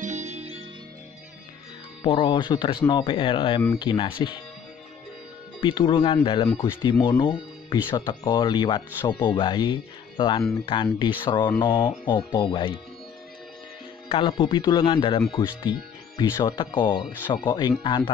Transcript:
Para sutresna PLM kinasih, pitulungan dalem Gusti mono bisa teka liwat sapa wae lan kanthi srana apa wae. Kalebu pitulungan dalem Gusti bisa teka saka ing.